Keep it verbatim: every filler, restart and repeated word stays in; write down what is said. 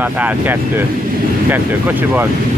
Áll kettő, kettő kocsiból.